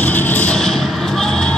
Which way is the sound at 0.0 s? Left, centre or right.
Left.